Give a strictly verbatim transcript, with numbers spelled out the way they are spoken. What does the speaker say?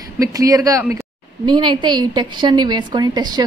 మీకు క్లియర్గా మీకు నేనైతే ఈ టెక్స్చర్ని వేసుకొని టెస్ట్.